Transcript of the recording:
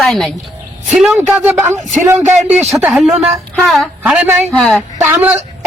তাই নাই। শ্রীলঙ্কা যে শ্রীলঙ্কা ইন্ডিয়ার সাথে হারলো না? হ্যাঁ। হারে নাই? হ্যাঁ। তা আমরা।